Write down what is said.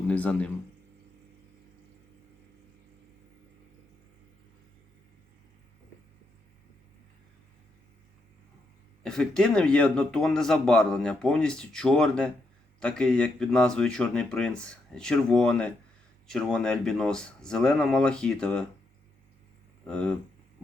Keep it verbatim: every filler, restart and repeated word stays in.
За ним. Ефективним є однотонне забарвлення, повністю чорне, таке як під назвою Чорний принц, червоне, червоний альбінос, зелено-малахітове. Е,